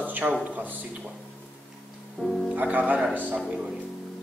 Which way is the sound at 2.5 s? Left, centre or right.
Right.